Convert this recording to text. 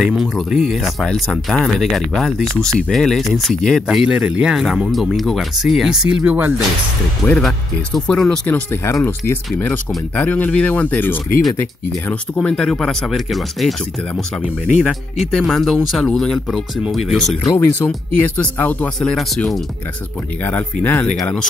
Raymond Rodríguez, Rafael Santana, Fede Garibaldi, Susi Vélez, Encilleta, Jailer Elian, Ramón Domingo García y Silvio Valdés. Recuerda que estos fueron los que nos dejaron los 10 primeros comentarios en el video anterior. Suscríbete y déjanos tu comentario para saber que lo has hecho. Así te damos la bienvenida y te mando un saludo en el próximo video. Yo soy Robinson y esto es Autoaceleración. Gracias por llegar al final. Regálanos